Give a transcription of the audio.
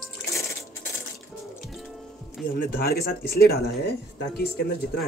ये हमने धार के साथ इसलिए डाला है ताकि इसके अंदर जितना